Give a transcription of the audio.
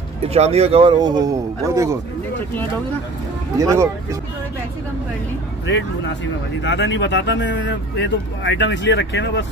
ये चांदी का कवर, ओ हो, वो देखो, ये देखो। थोड़े पैसे कम कर ली। रेट मुनासिब है भाई, ज़्यादा नहीं बताता मैं, ये तो आइटम इसलिए रखे हैं बस।